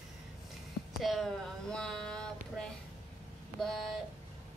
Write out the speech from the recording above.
Semua.